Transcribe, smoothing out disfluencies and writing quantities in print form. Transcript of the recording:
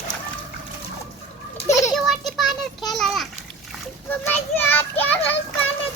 माझी वाटी पाण्यात खेळायला. माझी वाटी पाण्यात.